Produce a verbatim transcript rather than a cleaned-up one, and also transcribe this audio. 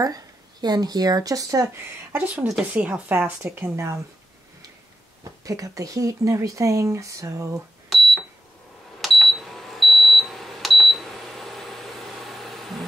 In here, just to, I just wanted to see how fast it can um, pick up the heat and everything. So.